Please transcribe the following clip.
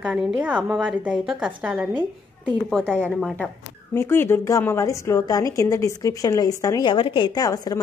కానివ్వండి, ఆ అమ్మవారి దయతో కష్టాలన్నీ తీరిపోతాయి అన్నమాట. మీకు ఈ దుర్గా అమ్మవారి శ్లోకాన్ని కింద డిస్క్రిప్షన్లో ఇస్తాను. ఎవరికైతే అవసరం.